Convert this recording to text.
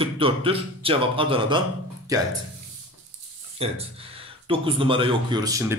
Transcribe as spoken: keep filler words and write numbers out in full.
kırk dörttür. Cevap Adana'dan geldi. Evet. dokuz numarayı okuyoruz şimdi.